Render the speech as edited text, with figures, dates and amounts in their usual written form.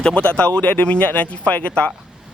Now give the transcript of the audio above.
Kita pun tak tahu dia ada minyak 95 ke tak.